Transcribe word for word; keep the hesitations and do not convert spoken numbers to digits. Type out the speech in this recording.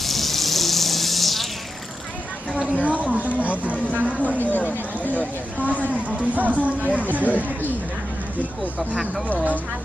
สวัสดีโลกของจังหวัดกาญจนบุรีนะคะที่ก็จะแบ่งออกเป็นสองโซนใหญ่เฉลิมพระเกียรตินะคะ ปลูกกับผักครับผม